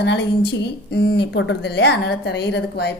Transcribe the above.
அதனால் இஞ்சி போட்டுறது இல்லையா, அதனால் தெரையிறதுக்கு வாய்ப்பு.